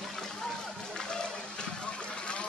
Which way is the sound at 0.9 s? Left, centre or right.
Centre.